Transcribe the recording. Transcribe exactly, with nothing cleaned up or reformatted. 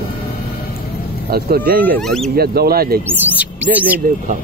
उसको देंगे ये दौड़ा देगी, ले ले ले खाओ।